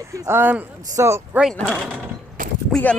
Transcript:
So right now, we got.